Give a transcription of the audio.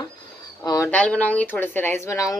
और दाल बनाऊंगी, थोड़े से राइस बनाऊंगी।